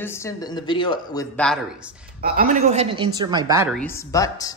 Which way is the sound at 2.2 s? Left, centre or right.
Centre.